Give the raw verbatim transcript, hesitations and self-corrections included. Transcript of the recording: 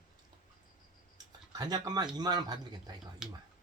간장값만 이만 원 받으면 되겠다, 이거 이만.